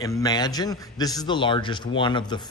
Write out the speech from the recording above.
Imagine this is the largest one of the